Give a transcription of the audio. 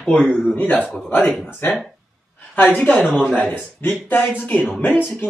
こういう風に出すことができますね。はい、次回の問題です。立体図形の面積。